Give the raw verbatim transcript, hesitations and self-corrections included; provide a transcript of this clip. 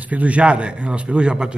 Sfiduciare, la sfiducia da parte.